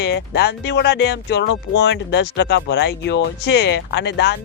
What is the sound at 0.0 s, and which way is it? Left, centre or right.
Speech, left.